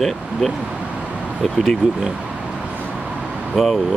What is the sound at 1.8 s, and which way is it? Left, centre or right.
Speech, centre.